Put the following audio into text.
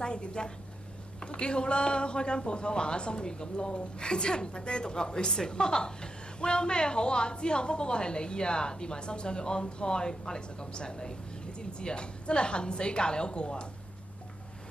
生意點啫？都幾好啦，開間鋪頭還下心願咁咯。真係唔係低獨立女性。我有咩好啊？知幸福嗰個係你啊，連埋心想佢安胎，Alex 就咁錫你，你知唔知啊？真係恨死隔離嗰個啊！